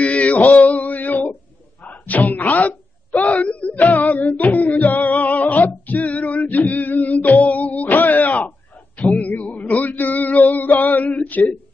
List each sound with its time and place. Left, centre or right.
0.0 s male singing: left
1.9 s music: left
9.3 s male singing: left